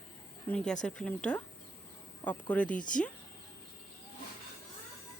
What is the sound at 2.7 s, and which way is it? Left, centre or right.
Speech, left.